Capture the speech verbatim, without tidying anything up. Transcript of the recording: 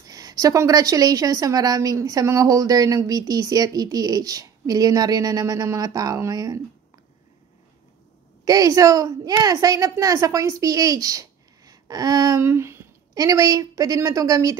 So, congratulations sa maraming, sa mga holder ng B T C at E T H. Milyonaryo na naman ang mga tao ngayon. Okay, so, yeah, sign up na sa Coins P H. Um, anyway, pwede naman itong gamitin.